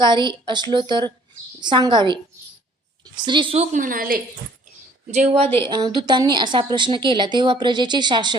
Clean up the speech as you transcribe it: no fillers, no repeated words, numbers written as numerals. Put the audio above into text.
असलो तर सांगावे. श्री शुक म्हणाले, जेव्हा दूतांनी असा प्रश्न केला तेव्हा प्रजेचे शासक.